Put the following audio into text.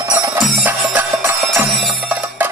(no speech)